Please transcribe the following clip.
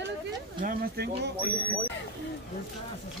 Nada más tengo estas.